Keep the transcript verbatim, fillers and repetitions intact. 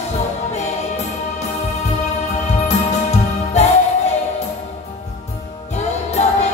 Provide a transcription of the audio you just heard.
Baby, you love me.